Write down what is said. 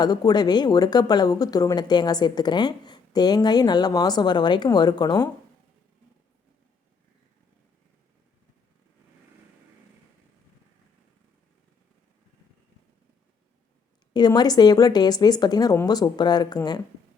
அது கூடவே 1 கப் அளவுக்கு துருவின தேங்காய் சேர்த்துக்கிறேன். தேங்காயும் நல்லா வாசம் வர வரைக்கும் வறுக்கணும். இது மாதிரி செய்யக்குள்ள டேஸ்ட் வைஸ் பார்த்திங்கன்னா ரொம்ப சூப்பராக இருக்குங்க.